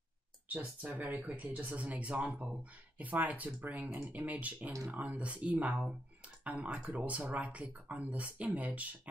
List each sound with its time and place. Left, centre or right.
0.5 s speech: centre